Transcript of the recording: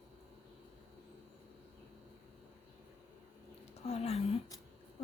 คอหลัง